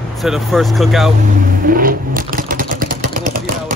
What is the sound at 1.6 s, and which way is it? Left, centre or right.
Vehicle, right.